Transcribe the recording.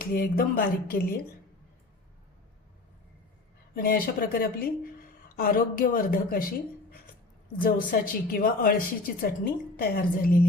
एकदम बारीक केली आहे. आणि अशा प्रकारे आपली आरोग्यवर्धक अशी जवसाची किंवा अळशीची चटणी तयार झालेली.